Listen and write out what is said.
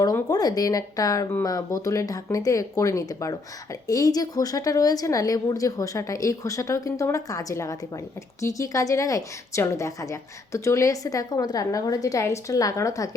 গরম করে দেন একটা বোতলের ঢাকনিতে করে নিতে পারো। আর এই যে খোসাটা রয়েছে না, লেবুর যে খোসাটা, এই খোসাটাও কিন্তু আমরা কাজে লাগাতে পারি। আর কি কি কাজে লাগাই চলো দেখা যাক। তো চলে এসেছে দেখো আমাদের রান্নাঘরে যে টাইলসটা লাগানো থাকে।